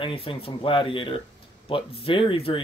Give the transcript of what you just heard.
Anything from Gladiator, but very, very